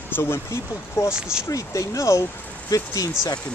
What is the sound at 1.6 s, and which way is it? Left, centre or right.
Speech, left.